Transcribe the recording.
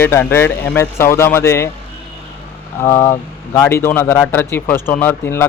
800 MH 14मध्ये गाडी 2018ची, first owner, 3 lakh.